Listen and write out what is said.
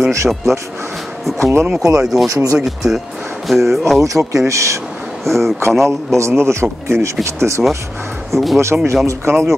Dönüş yaptılar. Kullanımı kolaydı, hoşumuza gitti. Ağı çok geniş, kanal bazında da çok geniş bir kitlesi var. Ulaşamayacağımız bir kanal yok.